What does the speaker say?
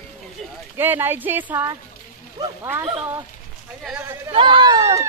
Again, IGs ha. 1, 2, go!